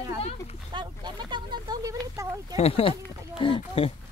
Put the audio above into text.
Metan unas dos libritas hoy.